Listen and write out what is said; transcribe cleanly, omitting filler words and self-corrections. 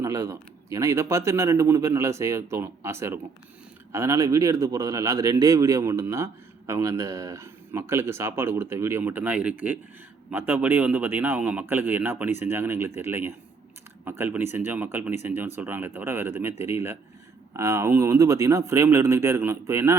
நல்லது தான். ஏன்னா இதை பார்த்து இன்னும் 2-3 பேர் நல்லா செய்ய தோணும், ஆசை இருக்கும். அதனால் வீடியோ எடுத்து போகிறதுலாம் இல்லை. அது ரெண்டே வீடியோ மட்டும்தான் அவங்க அந்த மக்களுக்கு சாப்பாடு கொடுத்த வீடியோ மட்டும்தான் இருக்குது. மற்றபடி வந்து பார்த்திங்கன்னா அவங்க மக்களுக்கு என்ன பணி செஞ்சாங்கன்னு எங்களுக்கு தெரியலைங்க. மக்கள் பணி செஞ்சோம், மக்கள் பணி செஞ்சோம்னு சொல்கிறாங்களே தவிர வேறு எதுவுமே தெரியல. அவங்க வந்து பார்த்திங்கன்னா ஃப்ரேமில் இருந்துக்கிட்டே இருக்கணும். இப்போ என்ன.